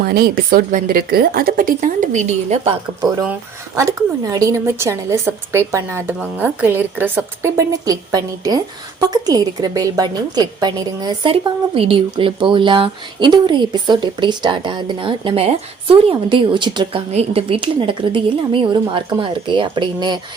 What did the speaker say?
Episode வந்திருக்கு. அதை பற்றி தான் இந்த வீடியோவில் பார்க்க போகிறோம். அதுக்கு முன்னாடி நம்ம சேனலை சப்ஸ்கிரைப் பண்ணாதவங்க கீழே இருக்கிற சப்ஸ்கிரைப் பட்டனை கிளிக் பண்ணிவிட்டு பக்கத்தில் இருக்கிற பெல் பட்டனையும் கிளிக் பண்ணிடுங்க. சரி வாங்க வீடியோக்குள்ளே போகலாம். இந்த ஒரு எபிசோட் எப்படி ஸ்டார்ட் ஆகுதுன்னா, நம்ம சூர்யா வந்து யோசிச்சுட்டு இருக்காங்க, இந்த வீட்டில் நடக்கிறது எல்லாமே ஒரு மார்க்கமாக இருக்கே அப்படின்னு.